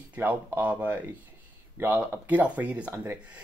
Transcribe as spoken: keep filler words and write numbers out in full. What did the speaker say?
Ich glaube aber, ich, ja, geht auch für jedes andere.